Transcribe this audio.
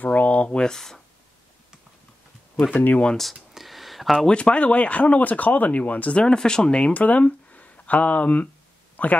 Overall with the new ones. Which, by the way, I don't know what to call the new ones. Is there an official name for them? Like,